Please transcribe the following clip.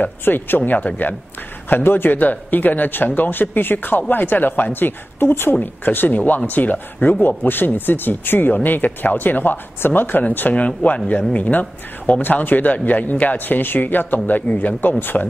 最重要的人。很多觉得一个人的成功是必须靠外在的环境督促你，可是你忘记了，如果不是你自己具有那个条件的话，怎么可能成为万人迷呢？我们常觉得人应该要谦虚，要懂得与人共存。